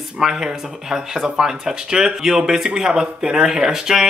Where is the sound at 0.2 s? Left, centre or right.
Centre.